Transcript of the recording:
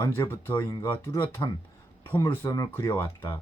언제부터인가 뚜렷한 포물선을 그려왔다.